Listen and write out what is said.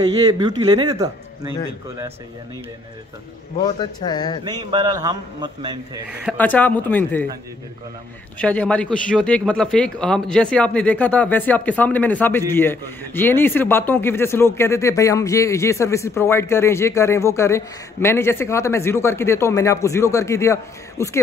ये ब्यूटी लेने देता? नहीं, बिल्कुल ऐसे ही है, नहीं लेने देता। बहुत अच्छा है। नहीं, बहरहाल हम मुतमईन थे। अच्छा, आप मुतमईन थे? हाँ जी, बिल्कुल हम मुतमईन। शायद हमारी कोशिश होती है कि मतलब फेक हम जैसे आपने देखा था वैसे आपके सामने मैंने साबित किया है। ये नहीं सिर्फ बातों की वजह से लोग कहते थे भाई हम ये सर्विस प्रोवाइड कर रहे हैं, ये कर रहे हैं, वो कर रहे हैं। मैंने जैसे कहा था मैं ज़ीरो करके देता हूँ, मैंने आपको ज़ीरो करके दिया। उसके।